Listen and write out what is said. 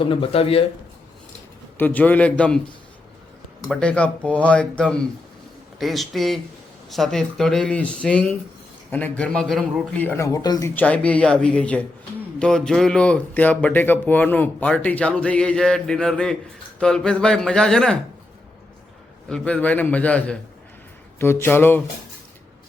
તમને બતાવીએ તો જોઈ લો, એકદમ બટેકા પૌહા એકદમ ટેસ્ટી, સાથે તળેલી સિંગ અને ગરમા ગરમ રોટલી અને હોટલથી ચાય બી અહીંયા આવી ગઈ છે. તો જોઈ લો, ત્યાં બટેકા પૌહાનો પાર્ટી ચાલુ થઈ ગઈ છે ડિનરની. તો અલ્પેશભાઈ, મજા છે ને? અલ્પેશભાઈને મજા છે. તો ચાલો.